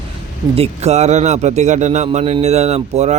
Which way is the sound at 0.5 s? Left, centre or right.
Right.